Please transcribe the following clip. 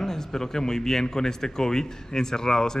Espero que muy bien con este COVID, encerrados.